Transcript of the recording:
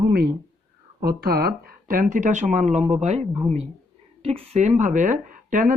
ভূমি, অর্থাৎ tan theta সমান লম্ব বাই ভূমি। ঠিক সেমভাবে ট্যানের।